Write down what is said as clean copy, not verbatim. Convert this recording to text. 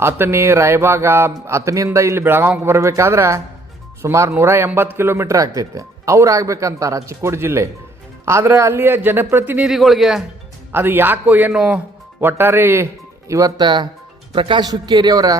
ಅಥಣಿ, ರಾಯಬಾಗ, ಅಥಣಿಯಿಂದ ಇಲ್ಲಿ ಬೆಳಗಾವಿಗೆ ಬರಬೇಕಾದ್ರೆ ಸುಮಾರು 180 ಕಿಲೋಮೀಟ್ರ್ ಆಗ್ತೈತೆ. ಅವ್ರು ಆಗ್ಬೇಕಂತಾರ ಚಿಕ್ಕೋಡಿ ಜಿಲ್ಲೆ. ಆದ್ರೆ ಅಲ್ಲಿಯ ಜನಪ್ರತಿನಿಧಿಗಳಿಗೆ ಅದು ಯಾಕೋ ಏನೋ ಒಟ್ಟಾರೆ ಇವತ್ತು ಪ್ರಕಾಶ್ ಹುಕ್ಕೇರಿ ಅವರ.